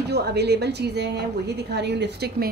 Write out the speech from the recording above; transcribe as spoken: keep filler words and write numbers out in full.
जो अवेलेबल चीज़ें हैं वही दिखा रही हूँ लिपस्टिक में।